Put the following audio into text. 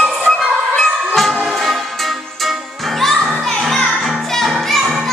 You'll stay up till this.